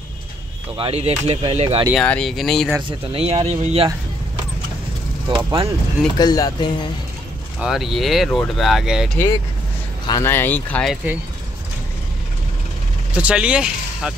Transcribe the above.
तो गाड़ी देख ले पहले, गाड़ियाँ आ रही है कि नहीं। इधर से तो नहीं आ रही भैया, तो अपन निकल जाते हैं। और ये रोड पे आ गए, ठीक। खाना यहीं खाए थे। तो चलिए अब।